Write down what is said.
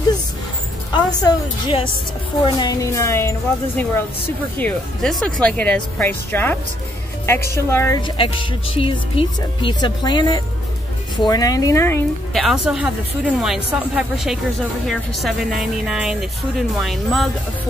Also just $4.99. Walt Disney World, super cute. This looks like it has price dropped. Extra large, extra cheese pizza, Pizza Planet, $4.99. They also have the Food and Wine salt and pepper shakers over here for $7.99. The Food and Wine mug,